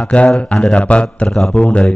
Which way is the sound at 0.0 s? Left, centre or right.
Left.